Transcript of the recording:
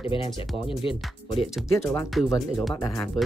Để bên em sẽ có nhân viên gọi điện trực tiếp cho các bác tư vấn để cho các bác đặt hàng với.